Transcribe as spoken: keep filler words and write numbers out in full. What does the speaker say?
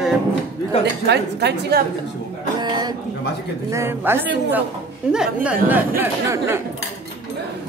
일단 네, 갈, 갈치가 네, 맛있게 드세요. 네, 맛있습니다. 네, 네, 네, 네, 네, 네.